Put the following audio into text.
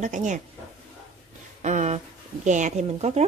Đó cả nhà. Gà thì mình có rất.